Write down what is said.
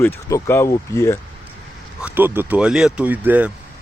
Хто каву п'є, хто до туалету йде.